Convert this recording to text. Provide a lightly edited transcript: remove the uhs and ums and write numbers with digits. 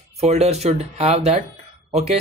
folder should have that. Okay,